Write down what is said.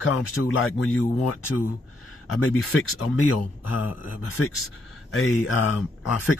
Comes to like when you want to maybe fix a meal, fix